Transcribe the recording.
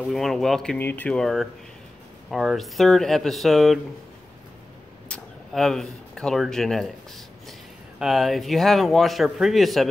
We want to welcome you to our third episode of Color Genetix. If you haven't watched our previous